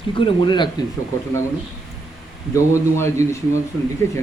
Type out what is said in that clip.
কী করে মনে রাখতেন সব ঘটনাগুলো? জগন্নাথ যিনি শ্রীমদ্ লিখেছেন।